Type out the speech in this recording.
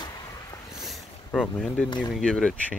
Bro, man didn't even give it a chance.